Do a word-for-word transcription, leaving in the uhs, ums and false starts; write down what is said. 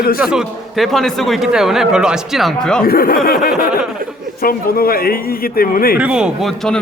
그래서 대판을 쓰고 있기 때문에 별로 아쉽진 않고요. 전 번호가 A이기 때문에. 그리고 뭐 저는.